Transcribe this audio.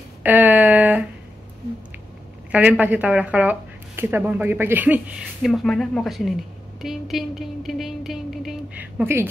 Kalian pasti tahu lah kalau kita bangun pagi-pagi ini mau kemana? Mau ke sini nih. Ting ting ting ting ting ting ting ting. Mau ke.